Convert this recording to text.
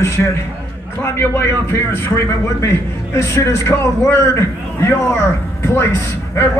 Shit. Climb your way up here and scream it with me. This shit is called Learn Your Place. And